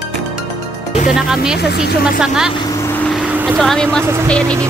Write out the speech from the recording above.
Dito na kami sa Sitio Masanga. At yung aming mga sasakyan ay dito.